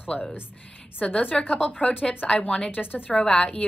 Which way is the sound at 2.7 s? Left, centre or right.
Left.